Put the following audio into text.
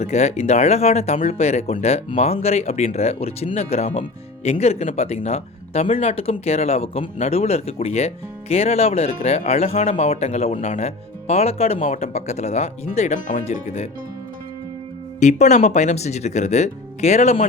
இருக்க இந்த அழகான தமிழ் பெயரை கொண்ட மாங்கரை அப்படின்ற ஒரு சின்ன கிராமம் எங்கே இருக்குன்னு பார்த்தீங்கன்னா, தமிழ்நாட்டுக்கும் கேரளாவுக்கும் நடுவில் இருக்கக்கூடிய கேரளாவில் இருக்கிற அழகான மாவட்டங்களில் ஒன்றான பாலக்காடு மாவட்டம் பக்கத்தில் தான் இந்த இடம் அமைஞ்சிருக்குது. இப்போ நம்ம பயணம் செஞ்சுட்டு இருக்கிறது கேரள.